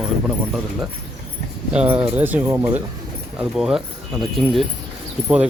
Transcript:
விற்பனை பண்ணுறதில்ல. ரேசிங் ஹோமரு, அது போக அந்த கிங்கு இப்போதைக்கு.